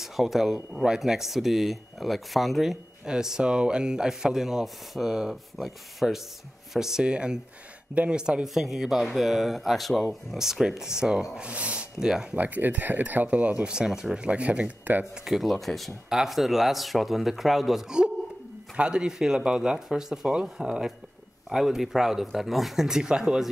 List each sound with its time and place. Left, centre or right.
0.0 s speech: centre
12.4 s speech: right
15.2 s speech: centre